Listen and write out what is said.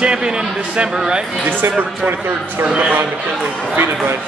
Champion in December, right? December 23rd, started Ryan McKinley, defeated Ryan.